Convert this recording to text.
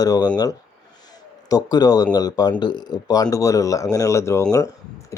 രോഗങ്ങൾ, ത്വക്ക് രോഗങ്ങൾ, പാണ്ട് പോലെയുള്ള അങ്ങനെയുള്ള രോഗങ്ങൾ.